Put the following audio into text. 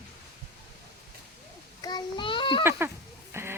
Galing.